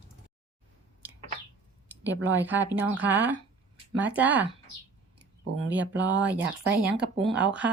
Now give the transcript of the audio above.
เรียบร้อยค่ะพี่น้องคะ มาจ้า ปรุงเรียบร้อย อยากใส่หยังก็ปรุงเอาค่ะ